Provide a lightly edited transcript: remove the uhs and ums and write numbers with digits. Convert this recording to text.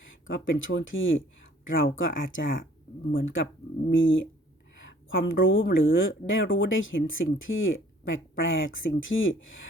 ก็เป็นช่วงที่เราก็อาจจะเหมือนกับมี ความรู้หรือได้รู้ได้เห็นสิ่งที่แปลกๆสิ่งที่